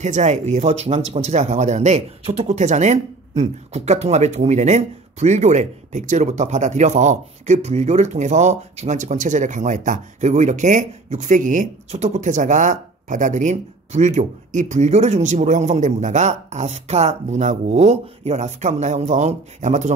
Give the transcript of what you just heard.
태자에 의해서 중앙집권 체제가 강화되는데 쇼토쿠 태자는 국가 통합에 도움이 되는 불교를 백제로부터 받아들여서 그 불교를 통해서 중앙집권 체제를 강화했다. 그리고 이렇게 6세기 쇼토쿠 태자가 받아들인 불교, 이 불교를 중심으로 형성된 문화가 아스카 문화고, 이런 아스카 문화 형성, 야마토.